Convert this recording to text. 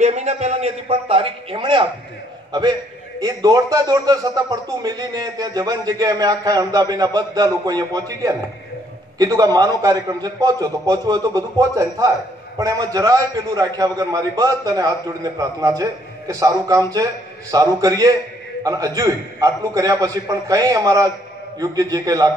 2 મહિના પહેલાની હતી, પણ તારીખ એમણે આપી હતી. હવે એ દોડતા દોડતા છતાં પડતું મેલીને ત્યાં જવાની જગ્યાએ અમે આખા અણદાબેના બધા લોકો અહીંયા પહોંચી ગયા ને કીધું કે આ માનો કાર્યક્રમ છે, પહોંચો તો પહોંચવું હોય તો બધું પહોંચાય થાય. પણ એમાં જરાય પેલું રાખ્યા વગર મારી બધાને હાથ જોડીને પ્રાર્થના છે કે સારું કામ છે, સારું કરીએ. અને હજુ આટલું કર્યા પછી પણ કંઈ અમારા યોગ્ય જે કંઈ લાગતું.